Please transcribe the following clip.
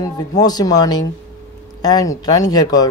With most demanding and trending haircut.